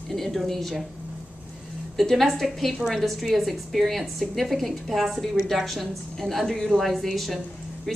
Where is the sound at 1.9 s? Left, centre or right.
Centre.